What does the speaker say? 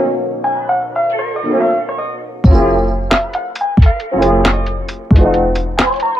(no speech)